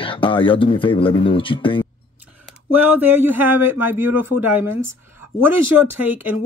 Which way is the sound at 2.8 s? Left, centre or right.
Centre.